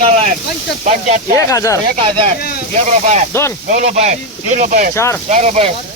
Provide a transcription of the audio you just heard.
75. 1000. 1000, 1 रुपये. 2. 2 रुपये, 3 रुपये. 4. 4 रुपये.